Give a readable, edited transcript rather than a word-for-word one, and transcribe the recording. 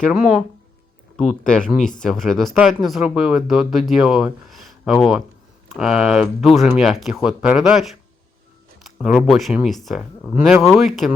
кермо. Тут теж місця вже достатньо зробили, доділали. Вот. Дуже м'який ход передач. Робоче місце невелике.